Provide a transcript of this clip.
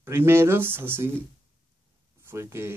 Primeros, así, fue que.